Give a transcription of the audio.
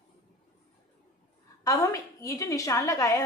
अब हम ये जो निशान लगाया